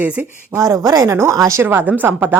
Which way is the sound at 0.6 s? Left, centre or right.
Right.